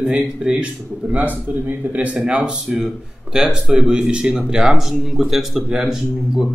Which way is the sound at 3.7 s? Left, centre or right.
Centre.